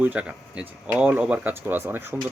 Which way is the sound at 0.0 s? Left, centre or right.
Centre.